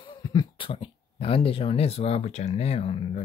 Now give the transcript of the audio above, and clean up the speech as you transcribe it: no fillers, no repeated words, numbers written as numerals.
本当に。なんでしょうね、スワーブちゃんね。本当に。